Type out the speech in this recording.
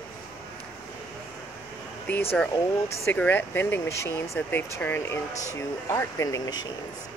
These are old cigarette vending machines that they've turned into art vending machines.